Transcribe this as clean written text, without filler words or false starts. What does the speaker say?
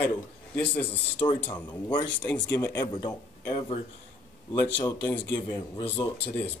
This is a story time, the worst Thanksgiving ever. Don't ever let your Thanksgiving result to this.